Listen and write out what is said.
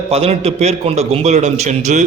18 பேர் கொண்ட கும்பலிடம் சென்று